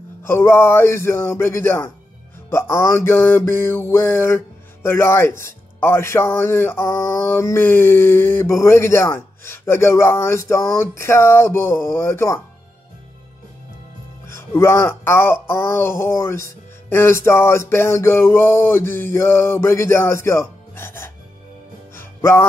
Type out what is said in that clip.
Horizon, break it down. But I'm gonna be where the lights are shining on me. Break it down. Like a rhinestone cowboy. Come on. Run out on a horse in a Star Spangled Rodeo. Break it down, let's go.